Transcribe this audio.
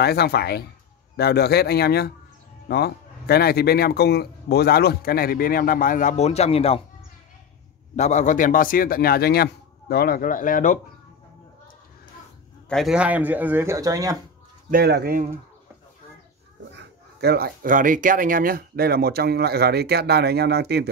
Trái sang phải đều được hết anh em nhé. Đó, cái này thì bên em công bố giá luôn. Cái này thì bên em đang bán giá 400.000 đồng. Đã có tiền bao ship tận nhà cho anh em. Đó là cái loại le đốp. Cái thứ hai em giới thiệu cho anh em, đây là cái loại gariket anh em nhé. Đây là một trong những loại gariket đang anh em đang tin tưởng.